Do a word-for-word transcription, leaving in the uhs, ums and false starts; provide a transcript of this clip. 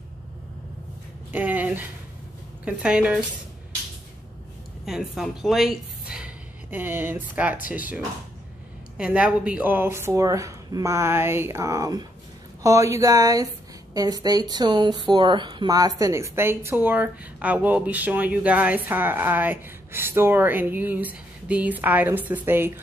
And containers and some plates and Scott tissue. And that will be all for my um, haul, you guys. And stay tuned for my extended stay tour. I will be showing you guys how I store and use these items to stay.